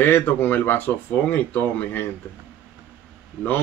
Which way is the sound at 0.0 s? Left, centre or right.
Left.